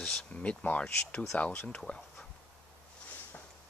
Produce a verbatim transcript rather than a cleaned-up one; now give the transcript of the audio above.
Mid-March two thousand twelve.